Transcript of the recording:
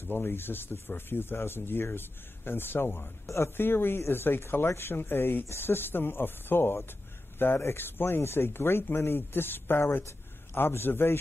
Have only existed for a few thousand years, and so on. A theory is a collection, a system of thought that explains a great many disparate observations.